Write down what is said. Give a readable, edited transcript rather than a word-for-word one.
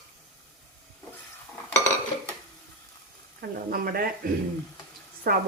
കണ്ടോ, നമ്മുടെ സവോള.